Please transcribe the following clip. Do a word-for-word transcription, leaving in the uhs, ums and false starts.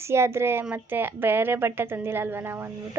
ಬಿಸಿ ಆದರೆ ಮತ್ತೆ ಬೇರೆ ಬಟ್ಟೆ ತಂದಿಲ್ಲ ಅಲ್ವ ನಾವು ಅಂದ್ಬಿಟ್ಟು.